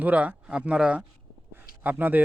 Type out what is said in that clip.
বন্ধুরা, আপনারা আপনাদের।